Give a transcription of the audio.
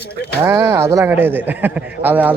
அதெல்லாம் கிடையாது. அது.